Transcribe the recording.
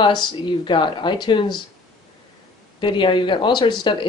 you've got iTunes video, you've got all sorts of stuff.